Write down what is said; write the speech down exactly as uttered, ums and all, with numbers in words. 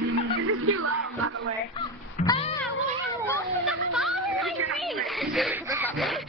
This is too loud, by the way. Ah, why are both of them following me?